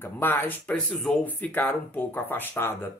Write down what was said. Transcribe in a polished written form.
Mas precisou ficar um pouco afastada.